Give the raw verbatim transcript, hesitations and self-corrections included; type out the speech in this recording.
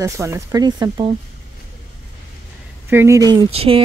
This one is pretty simple. If you're needing chairs,